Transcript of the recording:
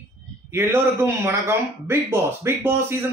எல்லோருக்கும் வணக்கம். Bigg Boss season.